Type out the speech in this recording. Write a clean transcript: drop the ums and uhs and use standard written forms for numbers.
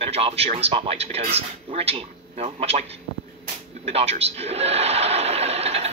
Better job of sharing the spotlight because we're a team, you know, much like the Dodgers.